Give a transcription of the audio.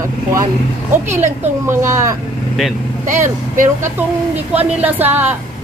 Kuan. Okay lang tong mga Tent. Tent, pero katong gikuan nila sa.